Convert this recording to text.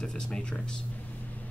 Sisyphus matrix.